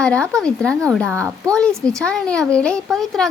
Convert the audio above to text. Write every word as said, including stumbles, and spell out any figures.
Pavithra Gowda. Police ವಿಚಾರಣೆಯ ವೇಳೆ ಪವಿತ್ರ.